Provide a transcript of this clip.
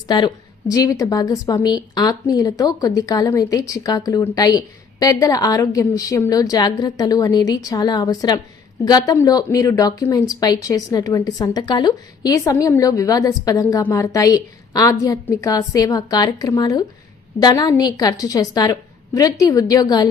జీవిత భాగస్వామి, ఆత్మీయులతో కొద్ది కాలం అయితే చికాకులు ఉంటాయి. పెద్దల ఆరోగ్యం విషయంలో జాగ్రత్తలు అనేది చాలా అవసరం. గతంలో మీరు డాక్యుమెంట్స్ పై చేసినటువంటి సంతకాలు ఈ సమయంలో వివాదాస్పదంగా మారతాయి. ఆధ్యాత్మిక సేవా కార్యక్రమాలు ధనాన్ని ఖర్చు చేస్తారు. వృత్తి ఉద్యోగాలు.